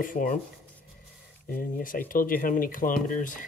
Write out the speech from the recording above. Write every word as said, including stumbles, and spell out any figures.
Form. And yes, I told you how many kilometers.